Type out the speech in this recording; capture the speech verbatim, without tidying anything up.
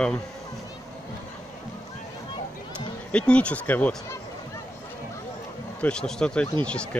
Этническое, вот. Точно, что-то этническое.